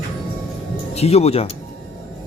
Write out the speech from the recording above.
뒤져보자.